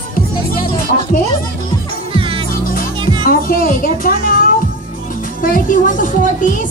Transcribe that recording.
Okay? Okay, get down now. 31 to 40.